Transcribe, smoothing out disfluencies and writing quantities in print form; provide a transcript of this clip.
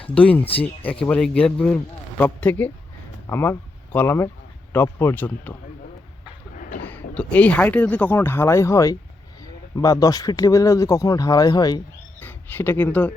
2 ইঞ্চি, একেবারে এই গ্রেড বিমের টপ থেকে আমার কলামের টপ পর্যন্ত। তো এই হাইটে যদি কখনো ঢালাই হয় বা 10 ফিট লেভেলে যদি কখনো ঢালাই হয়, সেটা কিন্তু